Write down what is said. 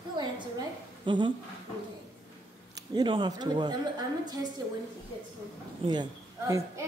He'll answer, right? Mm-hmm. Okay. You don't have to work. I'm gonna test it when he gets home. Yeah.